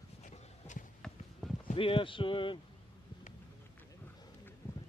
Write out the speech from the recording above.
Sehr schön.